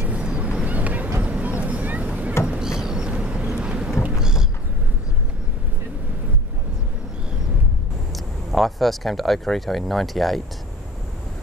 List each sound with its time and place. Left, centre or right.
0.0 s vehicle: centre
2.4 s a sound: centre
3.5 s vehicle: centre
4.0 s thunder: centre
8.1 s speech: centre